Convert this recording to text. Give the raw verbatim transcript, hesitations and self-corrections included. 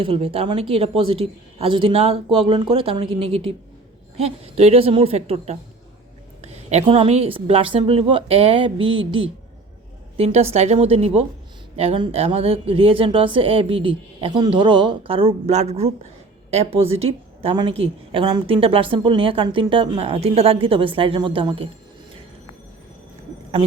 ফেলবে, তার মানে কি এটা পজিটিভ। আর যদি না কোয়াগুলেন্ট করে, তার মানে কি নেগেটিভ। হ্যাঁ, তো এটা হচ্ছে মূল ফ্যাক্টরটা। এখন আমি ব্লাড স্যাম্পল নিব এ বি ডি, তিনটা স্লাইডের মধ্যে নিব। এখন আমাদের রিয়েজেন্টও আছে A B D. এখন ধরো কারোর ব্লাড গ্রুপ এ পজিটিভ, তার মানে কি এখন আমি তিনটা ব্লাড স্যাম্পল নিয়ে, কারণ তিনটা তিনটা দাগ দিতে হবে স্লাইডের মধ্যে আমাকে। আমি।